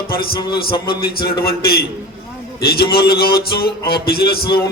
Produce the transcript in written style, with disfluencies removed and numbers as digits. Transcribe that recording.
పరిశ్రమలకు సంబంధించినటువంటి యజమానులు కావచ్చు, ఆ బిజినెస్ లో.